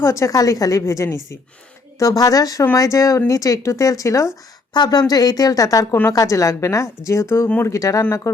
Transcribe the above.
হচ্ছে খালি খালি ভেজে নিছি। তো ভাজার সময় যে নিচে একটু তেল ছিল, ভাবলাম যে এই তেলটা তার কোনো কাজে লাগবে না, যেহেতু মুরগিটা রান্না করব।